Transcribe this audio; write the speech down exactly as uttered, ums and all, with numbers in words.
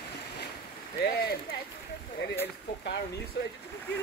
É, quatrocentos reais por pessoa. Eles, eles focaram nisso, a gente não queria.